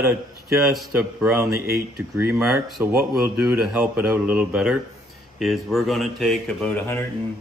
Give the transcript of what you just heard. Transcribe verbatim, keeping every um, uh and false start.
Just around the eight degree mark. So what we'll do to help it out a little better is we're gonna take about a hundred and